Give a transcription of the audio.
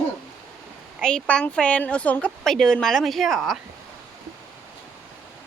ไอ้ปังแฟนโอโซนก็ไปเดินมาแล้วไม่ใช่หรอ?